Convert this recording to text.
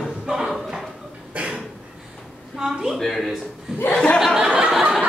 Mommy? There it is.